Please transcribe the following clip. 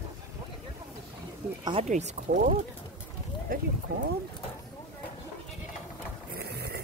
Audrey's cold? Are you cold?